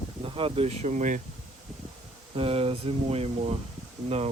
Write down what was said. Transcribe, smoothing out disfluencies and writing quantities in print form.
Нагадую, що ми зимуємо на